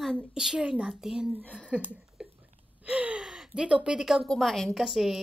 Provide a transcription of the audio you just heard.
I-share natin. Dito, pwede kang kumain kasi.